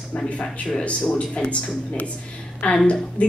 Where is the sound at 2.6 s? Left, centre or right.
Left.